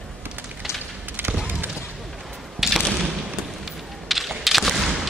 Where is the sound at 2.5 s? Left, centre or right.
Centre.